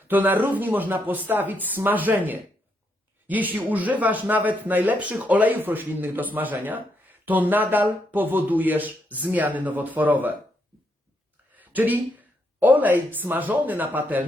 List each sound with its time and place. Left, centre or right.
0.1 s speech: right
11.5 s a sound: right
12.5 s speech: right